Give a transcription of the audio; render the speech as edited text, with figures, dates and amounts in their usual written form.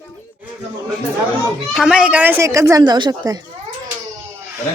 थांबा, एका वेळेस एकच जण जाऊ शकताय.